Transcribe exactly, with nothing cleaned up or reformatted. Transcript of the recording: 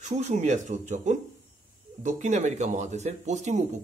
সুসুমিয়া স্রোত যখন দক্ষিণ আমেরিকা মহাদেশের পশ্চিম উপকূল।